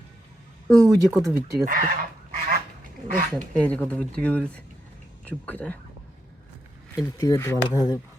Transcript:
ওই যে কত ভিত্তি গেছে দেখছেন, এই যে কত ভিত্তি বেরিয়েছে চুপ করে। এদিক থেকে একটু ভালো দেখা যাবে।